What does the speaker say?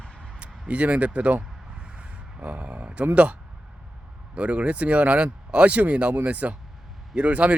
이재명 대표도 좀 더 노력을 했으면 하는 아쉬움이 남으면서 1월 3일.